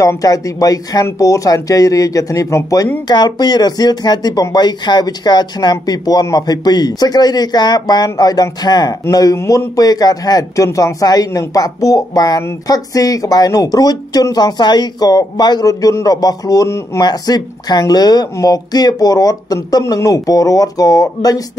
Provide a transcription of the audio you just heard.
ចមចៅទី3 ខណ្ឌពោធិ៍សែនជ័យ រាជធានីភ្នំពេញ កាលពីរសៀលថ្ងៃទី8 ខែវិច្ឆិកា ឆ្នាំ2022។ សេចក្តីរាយការណ៍បានឲ្យដឹងថា នៅមុនពេលកើតហេតុ ជនសង្ស័យនិងបក្សពួកបានផឹកស៊ីក្បែរនោះ រួចជនសង្ស័យក៏បើករថយន្តរបស់ខ្លួនម៉ាកស៊ីបខាងលើមកគៀពលរដ្ឋ។ ទន្ទឹមនឹងនោះ ពលរដ្ឋក៏ដេញស្